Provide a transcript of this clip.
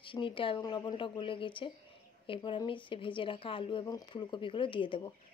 চিনিটা এবং লবণটা গলে গেছে। এরপর আমি সে ভেজে রাখা আলু এবং ফুলকপিগুলো দিয়ে দেবো।